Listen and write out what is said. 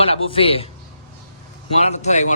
ละบุฟเฟ่ต์ หัวละเท่าไหร่หัว